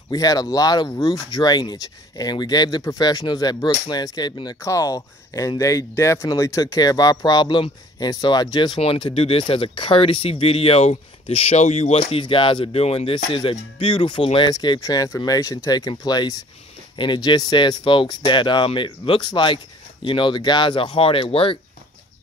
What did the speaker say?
We had a lot of roof drainage, and we gave the professionals at Brooks Landscaping a call, and they definitely took care of our problem. And so I just wanted to do this as a courtesy video to show you what these guys are doing. This is a beautiful landscape transformation taking place. And it just says, folks, that it looks like, you know, the guys are hard at work.